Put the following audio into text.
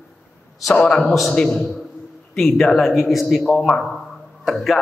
Seorang muslim tidak lagi istiqomah, tegak.